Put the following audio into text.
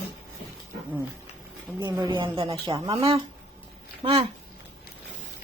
Magmimerienda na siya. Mama! Ma!